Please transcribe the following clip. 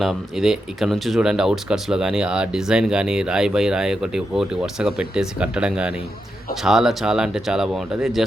ఇదే ఇక్కడ నుంచి చూడండి, అవుట్స్కట్స్లో కానీ ఆ డిజైన్ కానీ రాయి బై రాయి ఒకటి ఒకటి వరుసగా పెట్టేసి కట్టడం కానీ చాలా చాలా అంటే చాలా బాగుంటుంది.